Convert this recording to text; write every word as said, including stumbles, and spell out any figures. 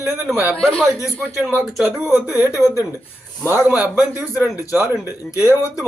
లేదండి. మా అబ్బాయిని మాకు తీసుకొచ్చండి. మాకు చదువు వద్దు, ఏటి వద్దండి. మాకు మా అబ్బాయిని తీసుకురండి చాలండి, ఇంకేం వద్దు.